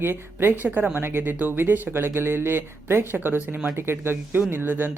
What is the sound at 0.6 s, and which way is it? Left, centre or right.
Speech, right.